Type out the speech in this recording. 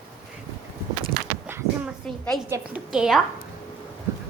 다 담았으니까 이제 부를게요.